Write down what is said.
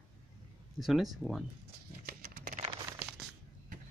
This one is 1.